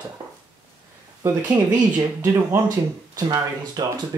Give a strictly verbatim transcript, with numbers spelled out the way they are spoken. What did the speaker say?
But the king of Egypt didn't want him to marry his daughter.